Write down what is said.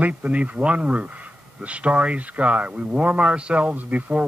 Sleep beneath one roof, the starry sky. We warm ourselves before.